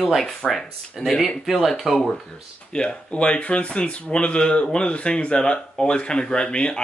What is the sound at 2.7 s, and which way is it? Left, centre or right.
Speech, left.